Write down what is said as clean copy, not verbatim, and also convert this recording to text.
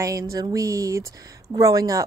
And weeds growing up.